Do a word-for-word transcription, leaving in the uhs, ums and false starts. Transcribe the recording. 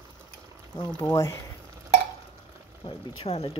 Oh boy. I'll be trying to do.